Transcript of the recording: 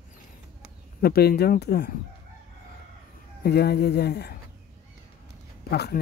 ដល់ពេលអញ្ចឹងទៅយ៉ាយ៉ាយ៉ាប៉ះ។